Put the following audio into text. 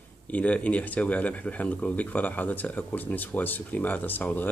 إناء يحتوي على محلول حمض الكلوريدريك، فلاحظ تآكل نصفها السفلي مع تصاعد.